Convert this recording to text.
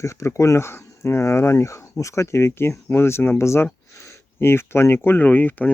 Таких прикольних ранніх мускатів, які возяться на базар і в плані кольору, і в плані.